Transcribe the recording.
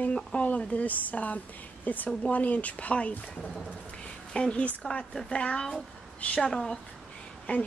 All of this, it's a 1-inch pipe, and he's got the valve shut off, and